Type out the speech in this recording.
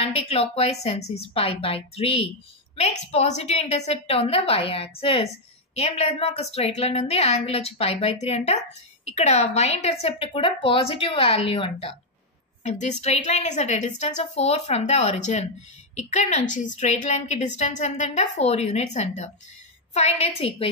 Anti-clockwise sense is pi by 3. Makes positive intercept on the y axis. ఏం లేదు మా, ఒక స్ట్రైట్ line ఉంది, యాంగిల్ వచ్చి pi by 3 అంట. ఇక్కడ why intercept కూడా పాజిటివ్ వాల్యూ అంట. If the straight line is at a distance of 4 from the origin, ఇక్కడ నుంచి స్ట్రైట్ లైన్కి డిస్టెన్స్ ఎంతంట? 4 యూనిట్స్ అంట. Find its equation.